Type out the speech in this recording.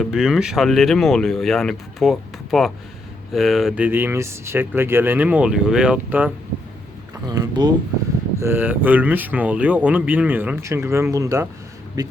Büyümüş halleri mi oluyor? Yani pupa dediğimiz şekle geleni mi oluyor? Veyahut da bu ölmüş mü oluyor? Onu bilmiyorum. Çünkü ben bunda bir